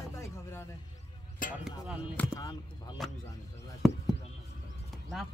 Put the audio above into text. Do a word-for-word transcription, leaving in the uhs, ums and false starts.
তাই খাবে রানে। খান খুব ভালো আমি জানি, তবে আজকে কি রান্না? না।